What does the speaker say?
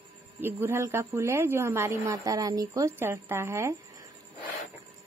ये गुड़हल का फूल है जो हमारी माता रानी को चढ़ता है।